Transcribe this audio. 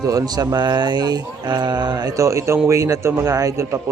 Doon sa may itong way na to mga idol.